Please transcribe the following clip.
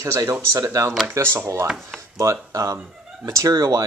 Because I don't set it down like this a whole lot. But material-wise,